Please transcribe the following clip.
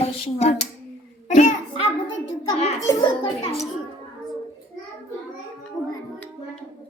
અરે, આ બધું ધક્કા મુક્કી હું કરતા હશે.